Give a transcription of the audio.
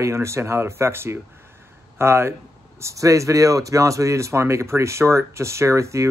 And understand how that affects you. Today's video, to be honest with you, just want to make it pretty short, just share with you.